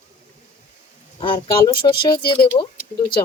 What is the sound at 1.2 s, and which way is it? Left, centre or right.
Speech, centre.